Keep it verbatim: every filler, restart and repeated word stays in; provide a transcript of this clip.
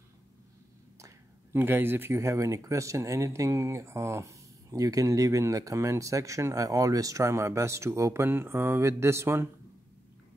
And guys, if you have any question, anything, uh, you can leave in the comment section. I always try my best to open uh, with this one.